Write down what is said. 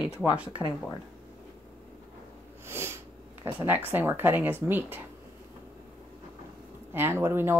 Need to wash the cutting board, because the next thing we're cutting is meat. And what do we know